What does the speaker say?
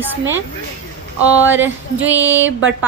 इसमें। और जो ये।